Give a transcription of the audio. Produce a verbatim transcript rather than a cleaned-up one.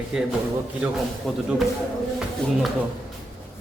দেখে বলবো কীরকম, কতটুকু উন্নত।